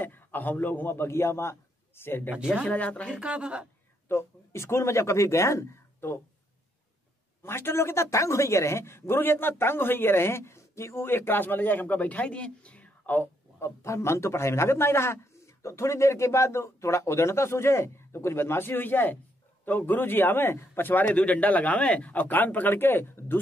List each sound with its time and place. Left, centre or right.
0.0 s a man's voice: left
2.6 s speech: left
3.2 s speech: centre
4.1 s a man's voice: left
7.4 s a man's voice: left
11.1 s a man's voice: left
13.6 s a man's voice: left